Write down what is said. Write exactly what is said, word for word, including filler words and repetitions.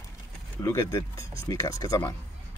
Look at that sneakers. Ke tsa mang?